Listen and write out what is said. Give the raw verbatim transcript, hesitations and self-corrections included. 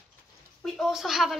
We also have a